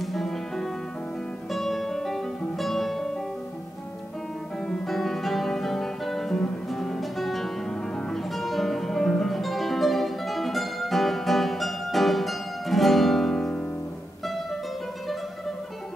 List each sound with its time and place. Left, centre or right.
0.0 s music: centre
4.6 s guitar: centre
8.1 s music: centre